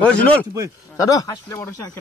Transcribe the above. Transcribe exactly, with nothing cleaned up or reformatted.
ओइ जिनुल जाद'।